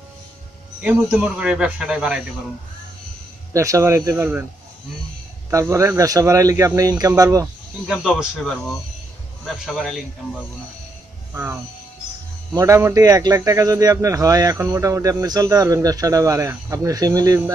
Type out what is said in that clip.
এই মুহূর্তে মনে করে ব্যবসাটাই বাড়াইতে পারবো। ব্যবসা বাড়াইতে পারবেন? তারপরে ব্যবসা বাড়াইলে কি আপনার ইনকাম বাড়বো? ইনকাম তো অবশ্যই বাড়বো, ব্যবসা বাড়াইলে ইনকাম বাড়বো না। হ্যাঁ। মোটামুটি 1 লাখ টাকা যদি আপনার হয় এখন মোটামুটি আপনি চলতে পারবেন ব্যবসাটা বাড়ায়, আপনার ফ্যামিলি।